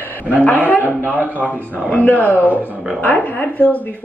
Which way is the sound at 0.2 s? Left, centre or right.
Left.